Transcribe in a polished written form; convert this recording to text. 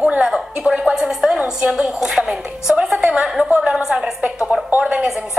Lado y por el cual se me está denunciando injustamente. Sobre este tema no puedo hablar más al respecto por órdenes de mis